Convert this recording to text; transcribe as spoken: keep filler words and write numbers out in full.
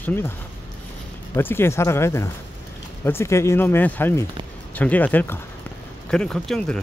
없습니다. 어떻게 살아가야 되나, 어떻게 이놈의 삶이 전개가 될까, 그런 걱정들을.